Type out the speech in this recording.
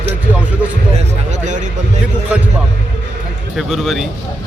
ज्याची औषधं सुद्धा उपलब्ध नाही. ही दुःखाची बाब आहे. Thank you. February.